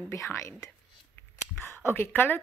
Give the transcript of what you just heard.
Behind. Okay, color.